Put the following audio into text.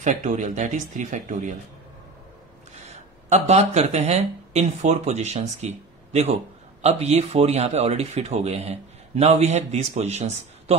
Factorial, that is 3 factorial. अब बात करते हैं इन 4 पोजीशंस की। देखो अब ये 4 यहां पे ऑलरेडी फिट हो गए हैं। Now we have these positions. तो